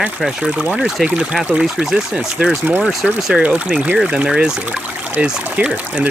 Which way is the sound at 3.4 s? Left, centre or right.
Right.